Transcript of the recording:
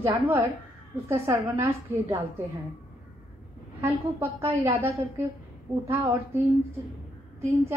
जानवर उसका सर्वनाश किए डालते हैं। हल्कू पक्का इरादा करके उठा और तीन।